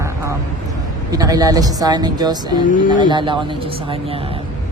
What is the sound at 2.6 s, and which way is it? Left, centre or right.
Speech, left.